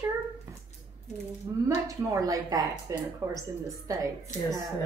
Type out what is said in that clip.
Much more laid back than, of course, in the States. Yes.